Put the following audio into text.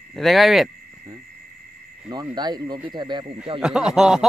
ได้ไงเวท นอนได้ ลุงโดมติดแท้แบบผมเจ้าอยู่ อ๋อ